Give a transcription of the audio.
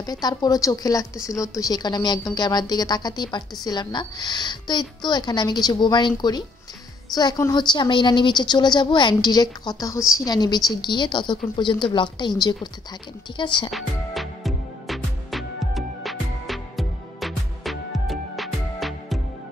তারপরও চোখে লাগতেছিল, তো সেই কারণে আমি একদম ক্যামেরার দিকে তাকাতেই পারতেছিলাম না। তো এই তো এখানে আমি কিছু বোমারিং করি। সো এখন হচ্ছে আমরা ইনানি বিচে চলে যাব অ্যান্ড ডিরেক্ট কথা হচ্ছে ইনানি বিচে গিয়ে। ততক্ষণ পর্যন্ত ব্লগটা এনজয় করতে থাকেন, ঠিক আছে?